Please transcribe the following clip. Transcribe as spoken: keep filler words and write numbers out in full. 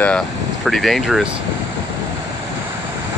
Uh, it's pretty dangerous.